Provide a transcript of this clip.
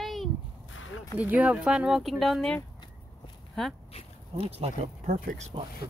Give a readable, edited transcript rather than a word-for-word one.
Did you have fun walking down there? Huh? It looks like a perfect spot for